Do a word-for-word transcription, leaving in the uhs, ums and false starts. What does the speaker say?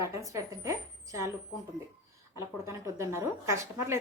Buttons పెడుతుంటే చాలా look ఉంటుంది. అలా కుడతానంటే వద్దన్నారు కస్టమర్లు.